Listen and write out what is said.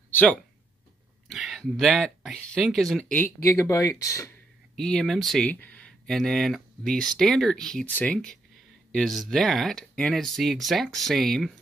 So that I think is an 8 gigabyte eMMC, and then the standard heatsink is that, and it's the exact same.